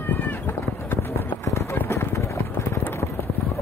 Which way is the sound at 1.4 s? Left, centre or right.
Left.